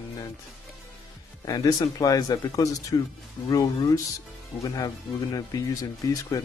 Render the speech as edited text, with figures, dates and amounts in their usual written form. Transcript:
And this implies that because it's two real roots, we're gonna be using b squared.